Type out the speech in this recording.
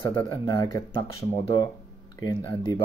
بصدد انها كتناقش الموضوع، كاين un débat.